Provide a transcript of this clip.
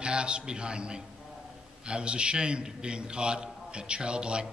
Past behind me. I was ashamed of being caught at childlike.